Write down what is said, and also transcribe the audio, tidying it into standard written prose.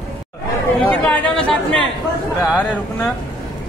आ जाओ ना साथ में। अरे रुकना।